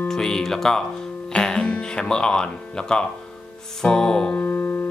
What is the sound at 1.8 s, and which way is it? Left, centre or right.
Speech, centre.